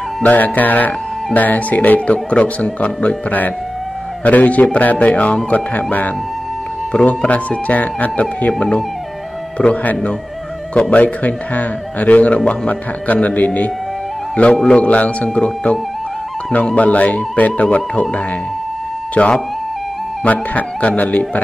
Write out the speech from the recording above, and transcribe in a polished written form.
ដោយអាការៈដែលសេចក្តីទុក្ខគ្របសង្កត់ដូចប្រេត ឬជាប្រេតដោយអមក៏ថាបាន ព្រោះប្រាសចាកអត្តភាពមនុស្ស។ ព្រោះហេតុនោះ ក៏បីឃើញថារឿងរបស់មថកណ្ឌលីនេះ លោកលើកឡើងសង្គ្រោះទុក្ខក្នុងបាលីបេតវត្ថុដែរ។ ចប់មថកណ្ឌលី។